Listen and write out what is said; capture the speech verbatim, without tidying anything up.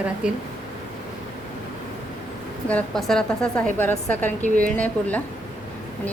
घरातील घरात पसारा तसाच आहे बराचसा, कारण की वेळ नाही पुरला. आणि.